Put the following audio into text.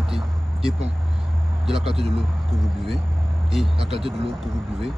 Dépend de la qualité de l'eau que vous buvez et la qualité de l'eau que vous buvez.